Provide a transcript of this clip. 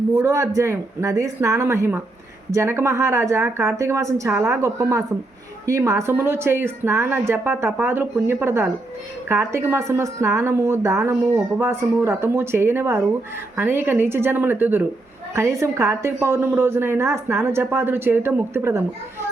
మూడో అధ్యాయం నదీ స్నాన మహిమ. జనక మహారాజా, కార్తీక మాసం చాలా గొప్ప మాసం. ఈ మాసములో చేయు స్నాన జప తపాదులు పుణ్యప్రదాలు. కార్తీక మాసంలో స్నానము, దానము, ఉపవాసము, వ్రతము చేయని వారు అనేక నీచ జన్మలు ఎత్తుదురు. కనీసం కార్తీక పౌర్ణమి రోజునైనా స్నాన జపాదులు చేయుట ముక్తిప్రదము.